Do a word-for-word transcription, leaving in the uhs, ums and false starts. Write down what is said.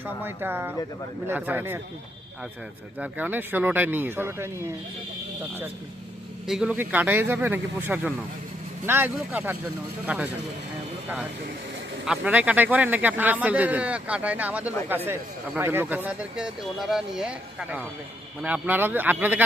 সময়টা মিলাতে পারিনি আচ্ছা, আচ্ছা। আর কি। আচ্ছা আচ্ছা, যার কারণে ষোলোটায় নিয়ে যাওয়া। ষোলোটা নিয়ে যাচ্ছে আর কি। এগুলো কি কাটাই যাবে নাকি পোষার জন্য? না, এগুলো কাটার জন্য। ওটা কাটার জন্য। হ্যাঁ, এগুলো কাটার জন্য। আপনারাই কাটাই করেন নাকি আপনারা সেল দিয়ে দেন? আমাদের কাটাই না, আমাদের লোক আছে। আপনাদের লোক আছে। ওনাদেরকে ওনারা নিয়ে কাটাই করবে। মানে আপনারা আপনাদের।